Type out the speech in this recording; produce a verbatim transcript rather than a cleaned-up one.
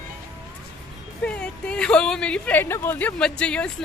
बेटे, और वो मेरी फ्रेंड ने बोल दिया मत जाइए इसलिए।